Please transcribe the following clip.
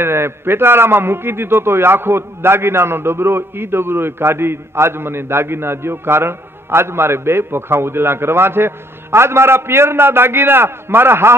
પેટારામાં મૂકી દીધો તો આખો દાગીનાનો ડબરો, ઈ ડબરો કાઢી આજ મને દાગીના દ્યો, કારણ આજ મારે બે પખા ઉજળા કરવા છે. આજ મારા પિયરના દાગીના મારા હા.